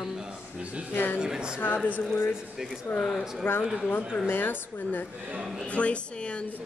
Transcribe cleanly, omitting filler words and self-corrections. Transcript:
And cob is a word for rounded lump or mass when the clay sand.